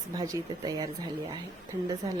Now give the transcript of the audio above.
भाजी इथे तयार झाली आहे. थंड झाली.